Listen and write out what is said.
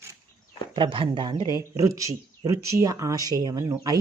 ಪ್ರಬಂಧ ಅಂದರೆ ರುಚಿ. ರುಚಿಯ ಆಶಯವನ್ನು.